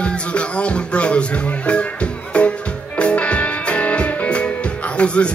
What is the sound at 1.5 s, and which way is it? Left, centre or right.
Music, left.